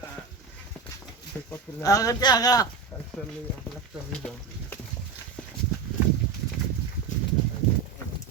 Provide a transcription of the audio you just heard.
আগা।